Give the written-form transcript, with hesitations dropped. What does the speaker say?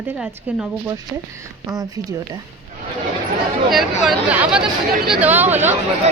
আমাদের আজকে নববর্ষের ভিডিওটা। আমাদের পুজো টুজো দেওয়া হলো।